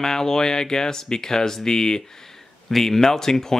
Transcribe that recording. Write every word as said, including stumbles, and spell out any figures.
alloy, I guess, because the the melting point